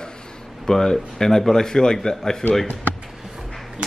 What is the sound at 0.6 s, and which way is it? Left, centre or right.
A man's voice, centre.